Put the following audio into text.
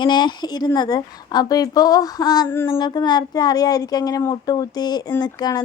ഇങ്ങനെ ഇരുന്നത്. അപ്പോൾ ഇപ്പോൾ നിങ്ങൾക്ക് നേരത്തെ അറിയാമായിരിക്കും, ഇങ്ങനെ മുട്ടുകുത്തി നിൽക്കുകയാണ്.